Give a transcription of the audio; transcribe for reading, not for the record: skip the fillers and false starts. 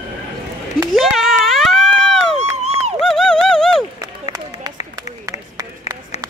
Yeah! Woo, woo, woo, woo! Clifford Best of Breed, his first best in